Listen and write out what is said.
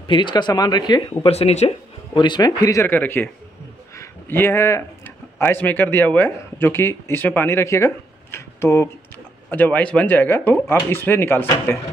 Fridge का सामान रखिए ऊपर से नीचे और इसमें फ्रीजर का रखिए। ये है आइस मेकर दिया हुआ है, जो कि इसमें पानी रखिएगा तो जब आइस बन जाएगा तो आप इसमें निकाल सकते हैं।